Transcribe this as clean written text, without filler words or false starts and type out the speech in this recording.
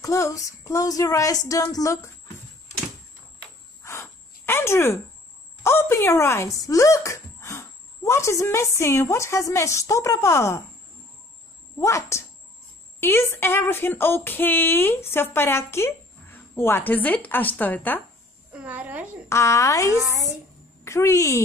Close, close your eyes, don't look. Andrew, open your eyes, look! What is missing? What has missed? Что пропало? What? Is everything okay? Все в порядке? What is it? А что это? Мороженое. Ice cream.